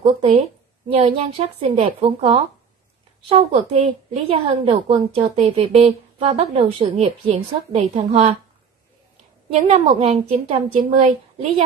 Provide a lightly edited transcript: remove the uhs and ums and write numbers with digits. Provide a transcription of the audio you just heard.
Quốc tế nhờ nhan sắc xinh đẹp vốn có. Sau cuộc thi, Lý Gia Hân đầu quân cho TVB và bắt đầu sự nghiệp diễn xuất đầy thăng hoa. Những năm 1990, Lý Gia